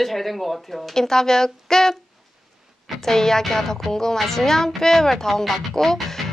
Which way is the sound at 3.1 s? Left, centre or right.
Centre.